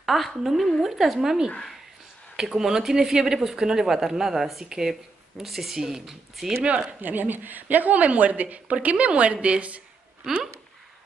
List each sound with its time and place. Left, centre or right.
0.0 s a woman's voice: centre
6.4 s a woman's voice: right
7.0 s a woman's voice: right
10.3 s speech: centre